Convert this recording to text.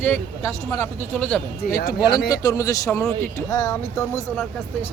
যে কাস্টমার, আপনি তো চলে যাবেন, একটু বলেন তো তরমুজের সংগ্রহ কি একটু। হ্যাঁ, আমি তরমুজ ওনার কাছ থেকে।